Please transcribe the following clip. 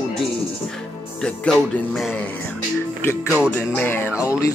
The golden man, the golden man. All these.